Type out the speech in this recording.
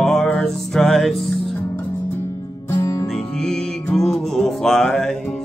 Stars and stripes, and the eagle flies.